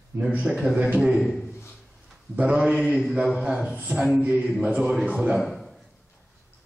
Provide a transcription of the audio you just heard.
نوشته کرده که برای لوحه سنگ مزار خودم.